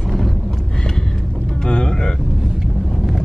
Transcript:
Hörru.